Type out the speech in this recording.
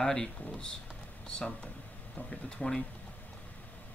That equals something. Don't forget the 20.